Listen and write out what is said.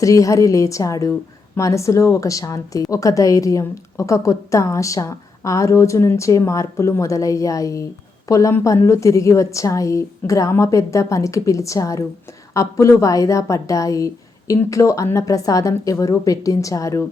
శ్రీహరి లేచాడు. మనసులో ఒక శాంతి, ఒక ధైర్యం, ఒక కొత్త ఆశ. ఆ రోజు నుంచే మార్పులు మొదలయ్యాయి. పొలం పనులు తిరిగి వచ్చాయి. గ్రామ పెద్ద పనికి పిలిచారు. అప్పులు వాయిదా పడ్డాయి. ఇంట్లో అన్నప్రసాదం ఎవరో పెట్టించారు.